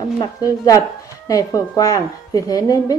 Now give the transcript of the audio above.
Ăn mặc dư dật. Này Phổ Quảng, vì thế nên biết.